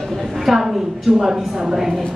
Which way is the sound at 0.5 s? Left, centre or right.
Centre.